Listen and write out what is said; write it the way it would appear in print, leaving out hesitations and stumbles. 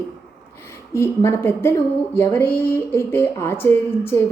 ఈ మన పెద్దలు ఎవరైతే ఆచరించే.